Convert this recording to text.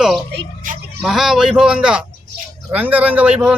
మహావైభవంగా రంగరంగ వైభవంగా.